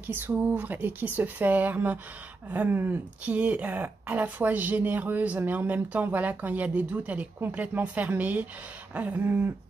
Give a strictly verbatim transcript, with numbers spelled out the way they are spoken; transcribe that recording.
Qui s'ouvre et qui se ferme, euh, qui est euh, à la fois généreuse, mais en même temps, voilà, quand il y a des doutes, elle est complètement fermée. Euh,